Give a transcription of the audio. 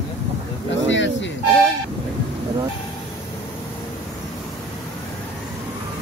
Así, así.